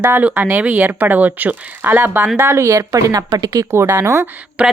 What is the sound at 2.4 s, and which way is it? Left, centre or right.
Speech, right.